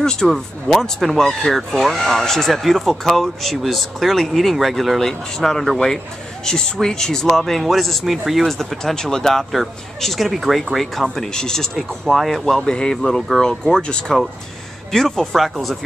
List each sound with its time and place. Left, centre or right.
0.0 s speech: centre
11.3 s speech: centre